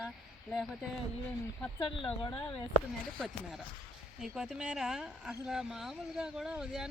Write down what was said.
లేకపోతే ఈవెన్ పచ్చళ్ళలో కూడా వేసుకునేది కొత్తిమీర. ఈ కొత్తిమీర అసలు మామూలుగా కూడా ఉదయాన్నే.